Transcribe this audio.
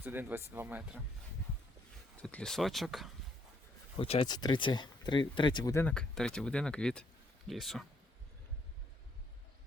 21-22 метри. Тут лісочок. Получається третій будинок від лісу.